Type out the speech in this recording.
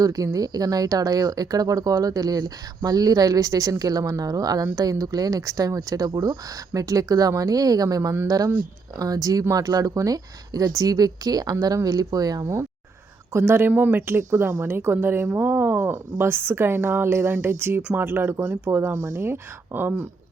దొరికింది. ఇక నైట్ ఆడ ఎక్కడ పడుకోవాలో తెలియదు. మళ్ళీ రైల్వే స్టేషన్కి వెళ్ళమన్నారు. అదంతా ఎందుకులే, నెక్స్ట్ టైం వచ్చేటప్పుడు మెట్లు ఎక్కుదామని ఇక మేమందరం జీప్ మాట్లాడుకొని ఇక జీప్ ఎక్కి అందరం వెళ్ళిపోయాము. కొందరేమో మెట్లు ఎక్కుదామని, కొందరేమో బస్సుకైనా లేదంటే జీప్ మాట్లాడుకొని పోదామని.